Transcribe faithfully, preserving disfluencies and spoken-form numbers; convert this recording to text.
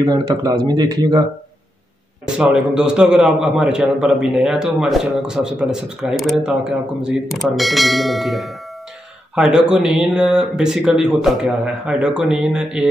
And तक लाजमी देखिएगा। अस्सलाम वालेकुम दोस्तों, अगर आप हमारे चैनल पर अभी नए हैं तो हमारे चैनल को सबसे पहले सब्सक्राइब करें ताकि आपको मज़ीद इन्फॉर्मेटिव वीडियो मिलती रहे। हाइड्रोक्विनोन बेसिकली होता क्या है? हाइड्रोक्विनोन।